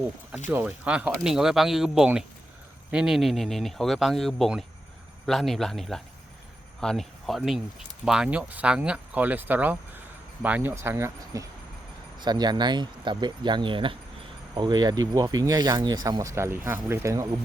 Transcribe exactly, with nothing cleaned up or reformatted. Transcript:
Oh, ada weh. Ha, hok ni orang panggil rebung ni. Ni ni ni ni ni ni orang panggil rebung ni. Belah ni, belah ni, belah ni. Ha ni, hok ni banyak sangat kolesterol, banyak sangat ni. Sanjanai tabik jangan nah. Orang yang di buah pinggan jangan sama sekali. Ha, boleh tengok rebung.